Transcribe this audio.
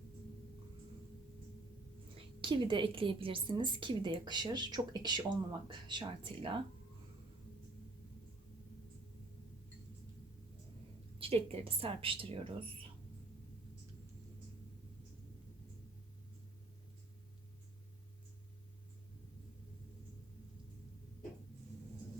Kivi de ekleyebilirsiniz. Kivi de yakışır. Çok ekşi olmamak şartıyla. Çilekleri de serpiştiriyoruz.